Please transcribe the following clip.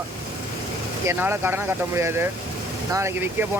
என்னால் கடனை கட்ட முடியாது. நாளைக்கு விற்க.